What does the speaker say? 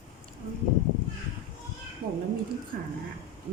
บอกแล้วมีทุกขา